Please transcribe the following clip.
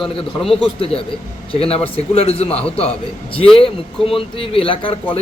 অনেকে ধর্ম খুঁজতে যাবে, সেখানে আবার সেকুলারিজম আহত হবে। যে মুখ্যমন্ত্রীর এলাকার কলেজ।